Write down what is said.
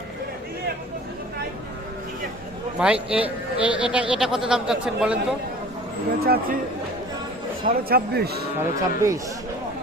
ভাই, এটা কত দাম চাচ্ছেন বলেন তো? চাচ্ছি 26.5। 26.5।